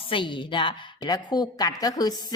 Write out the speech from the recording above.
4 นะและคู่กัดก็คือ